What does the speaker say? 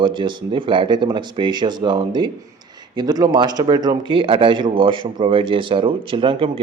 చేస్తుంది. ఫ్లాట్ అయితే మనకు స్పేషియస్గా ఉంది. ఇందులో మాస్టర్ బెడ్రూమ్కి attached washroom provide చేశారు. Children come.